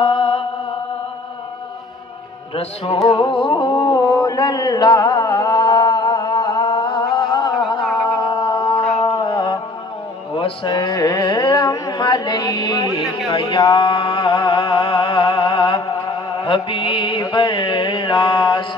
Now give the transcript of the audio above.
रसूल अल्लाह वसल्लम अलैका या हबीब अल्लाह।